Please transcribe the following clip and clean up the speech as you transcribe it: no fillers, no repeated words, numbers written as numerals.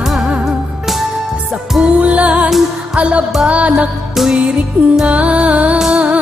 Kasapulan alabanak to'y rikna.